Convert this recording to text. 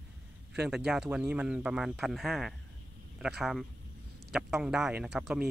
เครื่องตัดหญ้าทุกวันนี้มันประมาณ1,500ราคา จับต้องได้นะครับ ก็มี